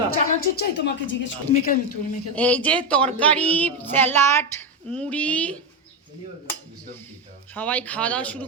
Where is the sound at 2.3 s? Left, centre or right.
Centre.